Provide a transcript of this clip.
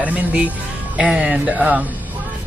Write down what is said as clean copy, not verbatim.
Vitamin D and